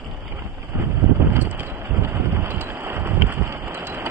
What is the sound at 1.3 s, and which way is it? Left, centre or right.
Boat, right.